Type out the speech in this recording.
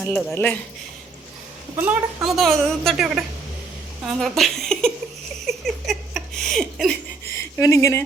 നല്ലതല്ലേ? അപ്പം നോക്കട്ടെ, അമ്മ തട്ടി നോക്കട്ടെ. ആ തൊട്ട. ഇവനിങ്ങനെ.